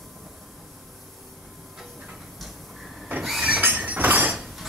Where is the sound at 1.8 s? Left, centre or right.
Centre.